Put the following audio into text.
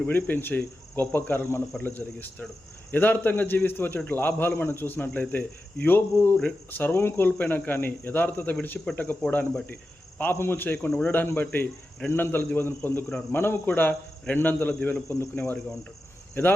విడిపించి గొప్ప కార్యాలు మన పట్ల జరిగిస్తాడు. యథార్థంగా జీవిస్తూ వచ్చే లాభాలు మనం చూసినట్లయితే యోబు సర్వం కోల్పోయినా కానీ యథార్థత విడిచిపెట్టకపోవడాన్ని బట్టి, పాపము చేయకుండా ఉండడాన్ని బట్టి రెండంతల దీవెనలు పొందుకున్నారు. మనము కూడా రెండంతల దీవెనలు పొందుకునే వారిగా ఉంటారు.